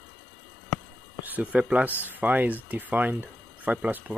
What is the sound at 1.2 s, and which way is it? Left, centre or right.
Speech, right.